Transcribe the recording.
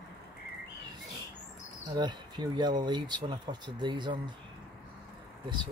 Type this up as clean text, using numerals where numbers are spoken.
Had a few yellow leaves when I potted these on this.